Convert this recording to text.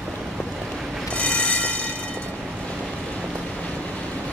(no speech)